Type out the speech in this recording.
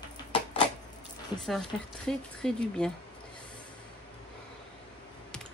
Et ça va faire très très du bien.